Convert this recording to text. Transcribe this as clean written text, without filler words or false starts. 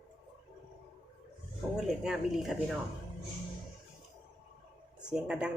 โอ้ เลขงามอีหลีค่ะพี่น้อง เสียงกระดัง